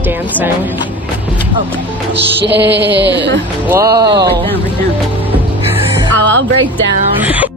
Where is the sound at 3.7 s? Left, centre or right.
Centre.